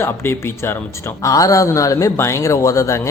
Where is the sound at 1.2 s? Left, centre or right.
Left.